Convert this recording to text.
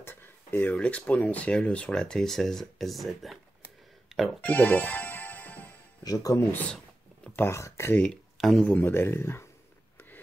Et l'exponentielle sur la T16SZ. Alors tout d'abord, je commence par créer un nouveau modèle.